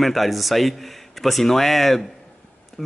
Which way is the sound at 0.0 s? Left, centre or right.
Centre.